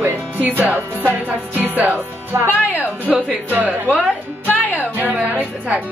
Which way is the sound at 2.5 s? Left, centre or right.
Left.